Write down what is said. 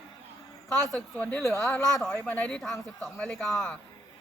ข้าศึกส่วนที่เหลือล่าถอยไปในทิศทาง 12 นาฬิกา